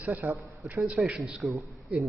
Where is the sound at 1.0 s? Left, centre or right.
Centre.